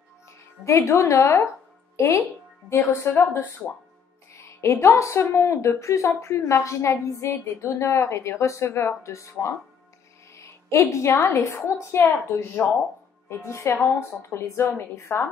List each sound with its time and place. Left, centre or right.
0.7 s a woman's voice: left
4.3 s a woman's voice: left
14.6 s a woman's voice: left
15.0 s a woman's voice: left